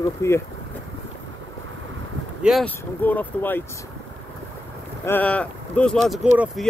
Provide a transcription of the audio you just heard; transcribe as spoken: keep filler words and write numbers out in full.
Up here. Yes, I'm going off the whites. Uh, those lads are going off the